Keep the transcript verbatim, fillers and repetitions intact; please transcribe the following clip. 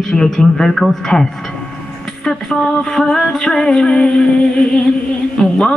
Initiating vocals test. Step off a train.